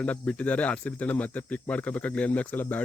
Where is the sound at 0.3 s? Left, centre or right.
Left.